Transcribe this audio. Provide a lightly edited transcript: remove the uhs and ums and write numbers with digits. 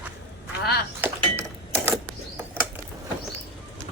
હા.